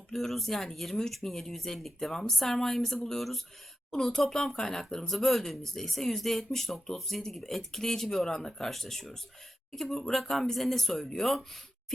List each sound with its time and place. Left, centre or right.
0.1 s speech: centre